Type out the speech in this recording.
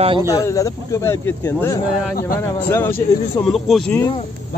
Yangi. Bozorlarda pul ko'payib ketganda. Mashina yangi, mana. Sizlar o'sha 50 so'mini qo'shing.